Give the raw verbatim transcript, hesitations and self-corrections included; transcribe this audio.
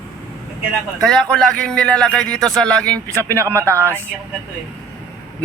Kailangan ko lang. Kaya ko laging nilalagay dito sa laging sa pinakamataas. Nakahingi akong ganito eh.